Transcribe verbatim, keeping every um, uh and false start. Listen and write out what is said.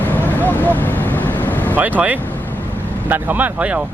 ถอยถอย ดันเขามาถอยเอา